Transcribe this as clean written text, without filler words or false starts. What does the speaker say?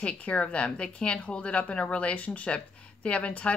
Take care of them. They can't hold it up in a relationship. They have entitlement.